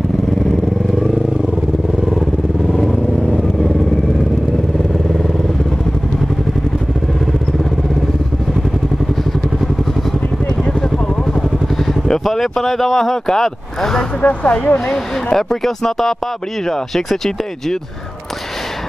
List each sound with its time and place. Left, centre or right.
2.9 s vehicle: centre
11.9 s speech: centre
14.2 s speech: left
15.3 s speech: centre